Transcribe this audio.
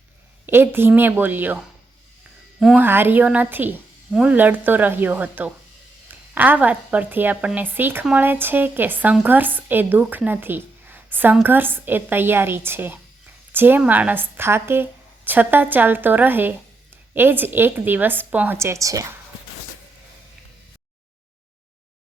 એ ધીમે બોલ્યો, "હું હાર્યો નથી, હું લડતો રહ્યો હતો." આ વાત પરથી આપણને શીખ મળે છે કે સંઘર્ષ એ દુઃખ નથી, સંઘર્ષ એ તૈયારી છે. જે માણસ થાકે છતાં ચાલતો રહે, એ જ એક દિવસ પહોંચે છે.